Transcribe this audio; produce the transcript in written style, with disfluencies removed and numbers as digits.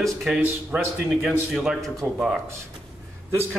This case, resting against the electrical box. This can